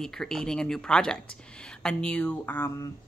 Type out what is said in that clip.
Creating a new project, a new